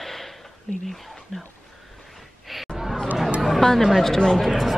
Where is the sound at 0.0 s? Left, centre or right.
Centre.